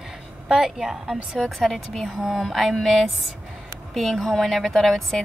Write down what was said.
But yeah, I'm so excited to be home. I miss being home. I never thought I would say